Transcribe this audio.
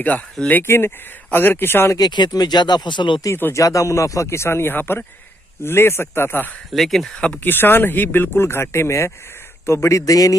लेकिन अगर किसान के खेत में ज्यादा फसल होती तो ज्यादा मुनाफा किसान यहाँ पर ले सकता था, लेकिन अब किसान ही बिल्कुल घाटे में है। तो बड़ी दयनीय।